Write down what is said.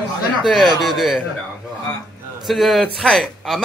对对对，这个菜啊。